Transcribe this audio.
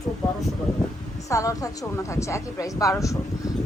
1200 টাকা। সালোয়ার থাকছে, ওড়না থাকছে, একই প্রাইস 1200।